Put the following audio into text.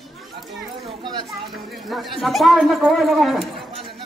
Na pa na ko la.